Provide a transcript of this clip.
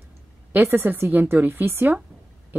Este es el siguiente orificio.